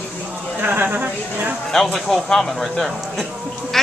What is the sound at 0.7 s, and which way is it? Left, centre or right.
Speech, right.